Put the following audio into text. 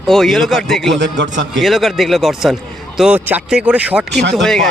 ও yellow card দেখলো, yellow card দেখলো Godson. তো চারটে করে শট কিন্তু হয়ে গেছে।